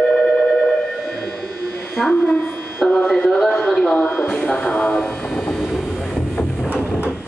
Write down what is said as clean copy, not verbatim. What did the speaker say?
3番。 3番線ドアが閉まります。ご注意ください。